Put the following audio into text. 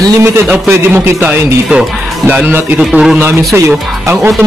Unlimited ang pwede mong kitain dito, lalo na't ituturo namin sa iyo ang